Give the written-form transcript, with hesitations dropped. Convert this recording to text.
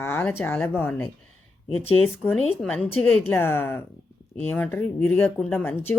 చాలా బాగున్నాయి. ఇక చేసుకొని మంచిగా ఇట్లా ఏమంటారు విరగకుండా మంచిగా.